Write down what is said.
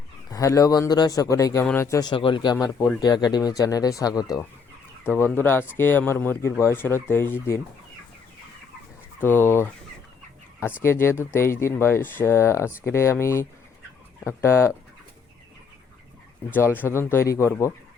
Hello বন্ধুরা, সকলেই কেমন আছো? সকলকে আমার পোলট্রি একাডেমি চ্যানেলে স্বাগত। তো বন্ধুরা, আজকে আমার মুরগির বয়স হলো 23 দিন। তো আজকে যেহেতু 23 দিন বয়স, আজকে আমি একটা জল শোধন তৈরি করব।